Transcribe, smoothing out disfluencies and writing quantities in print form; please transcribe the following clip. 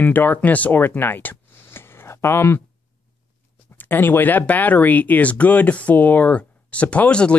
In darkness or at night. Anyway, that battery is good for supposedly